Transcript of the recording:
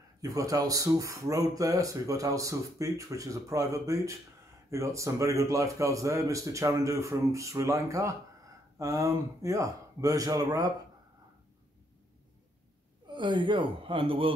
You've got Al Souf Road there, so you've got Al Souf Beach, which is a private beach. You've got some very good lifeguards there, Mr. Charindu from Sri Lanka. Yeah, Burj Al Arab. There you go. And the World